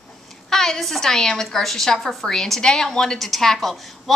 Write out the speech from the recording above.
Hi, this is Diane with Grocery Shop for Free, and today I wanted to tackle